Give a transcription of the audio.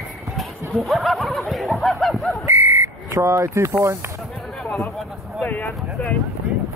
Try, 2 points. Stay, stay.